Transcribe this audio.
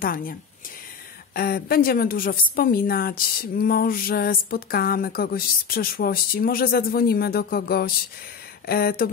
Mentalnie. Będziemy dużo wspominać, może spotkamy kogoś z przeszłości, może zadzwonimy do kogoś. To